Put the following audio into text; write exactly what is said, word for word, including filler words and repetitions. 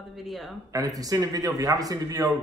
The video. And if you've seen the video, if you haven't seen the video,